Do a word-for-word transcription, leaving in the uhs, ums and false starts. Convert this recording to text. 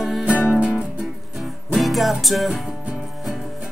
We got to.